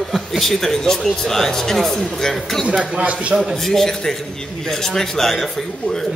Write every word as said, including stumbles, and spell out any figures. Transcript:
Ik zit daar in die spotlights en ik voel op een gegeven moment klink. Dus ik zeg tegen die, die gespreksleider van joh,